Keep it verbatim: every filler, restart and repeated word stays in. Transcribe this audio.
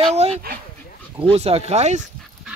Großer Kreis.